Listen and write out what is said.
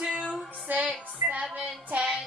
2, 6, 7, 10.